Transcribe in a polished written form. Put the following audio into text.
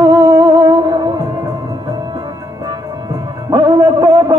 Maulo.